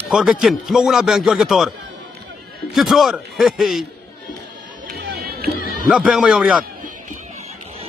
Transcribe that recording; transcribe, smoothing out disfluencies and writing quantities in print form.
Kɔɔr ke cin, cï Mawun Abɛŋ jɔt ke thɔ̈ɔ̈r. Cï thɔ̈ɔ̈r. Hey, hey. Wun Abɛŋ Mayɔm Riak.